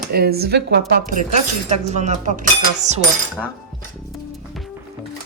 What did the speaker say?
Zwykła papryka, czyli tak zwana papryka słodka.